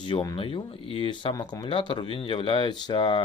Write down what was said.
Зйомною, і сам акумулятор, він являється.